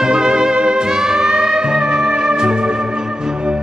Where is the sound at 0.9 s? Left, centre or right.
Centre.